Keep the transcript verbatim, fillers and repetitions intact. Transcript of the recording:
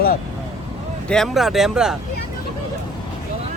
Demra Demra.